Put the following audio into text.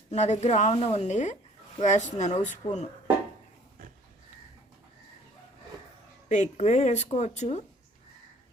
నా దగ్గర ఆముదం ఉంది, వేస్తున్నాను ఒక స్పూను. ఎక్కువే వేసుకోవచ్చు.